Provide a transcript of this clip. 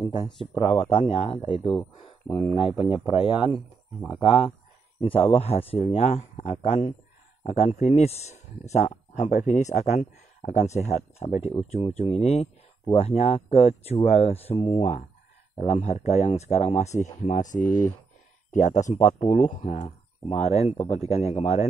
Intensif perawatannya, yaitu mengenai penyepraian, maka insya Allah hasilnya akan finish, sampai finish akan sehat. Sampai di ujung-ujung ini buahnya kejual semua dalam harga yang sekarang masih di atas 40. Nah, kemarin pemetikan yang kemarin.